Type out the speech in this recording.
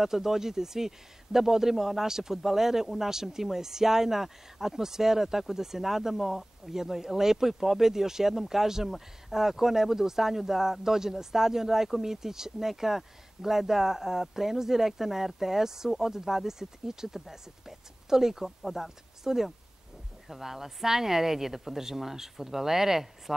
Zato dođite svi da bodrimo naše fudbalere. U našem timu je sjajna atmosfera, tako da se nadamo jednoj lepoj pobedi. Još jednom kažem, ko ne bude u stanju da dođe na stadion Rajko Mitić, neka gleda prenos direkta na RTS-u od 20:45. Toliko odavde. Studio. Hvala, Sanja. Red je da podržimo naše fudbalere.